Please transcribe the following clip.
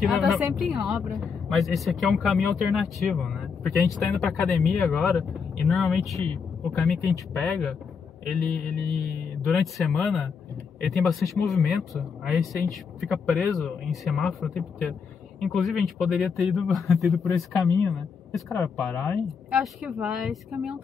Ela tá sempre em obra. Mas esse aqui é um caminho alternativo, né? Porque a gente tá indo pra academia agora e normalmente o caminho que a gente pega, ele durante a semana, ele tem bastante movimento. Aí se a gente fica preso em semáforo o tempo inteiro. Inclusive a gente poderia ter ido por esse caminho, né? Esse cara vai parar, hein? Eu acho que vai. Esse caminhão.